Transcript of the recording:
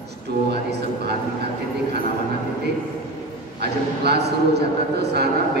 Stove आदि सब बाहर निकालते थे, खाना बनाते थे। और जब क्लास शुरू हो जाता तो सारा।